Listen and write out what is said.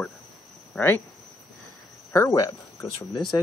Right? Her web goes from this edge.